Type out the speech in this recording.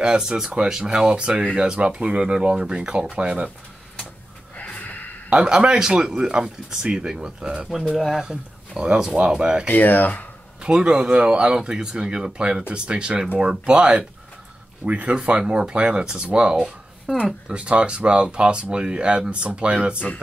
Ask this question: how upset are you guys about Pluto no longer being called a planet? I'm seething with that. When did that happen? Oh, that was a while back. Yeah. Pluto, though, I don't think it's going to get a planet distinction anymore, but we could find more planets as well. There's talks about possibly adding some planets that